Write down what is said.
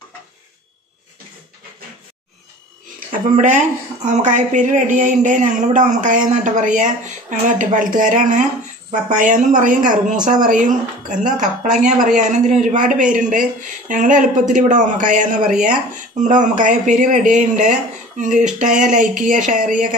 അപ്പം ഇവിടെ ഓമക്കായ പേര് റെഡിയായിട്ടുണ്ട്. ഞങ്ങളിവിടെ ഓമക്കായ എന്നാട്ടോ പറയുക. ഞങ്ങൾ ഒറ്റപ്പാലത്തുകാരാണ്. പപ്പായ എന്നും പറയും, കറുമൂസ പറയും, എന്താ കപ്പളങ്ങ പറയും, അങ്ങനെ ഇതിന് ഒരുപാട് പേരുണ്ട്. ഞങ്ങൾ എളുപ്പത്തിൽ ഇവിടെ ഓമക്കായ എന്ന് പറയുക. നമ്മുടെ ഓമക്കായ പേര് റെഡിയായിട്ടുണ്ട്. നിങ്ങൾക്ക് ഇഷ്ടമായാൽ ലൈക്ക് ചെയ്യുക, ഷെയർ ചെയ്യുക.